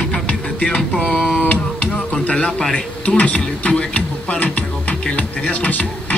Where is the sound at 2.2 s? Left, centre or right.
Left.